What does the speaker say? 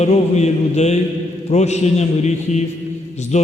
Обдаровує людей прощенням гріхів, здоров'ям.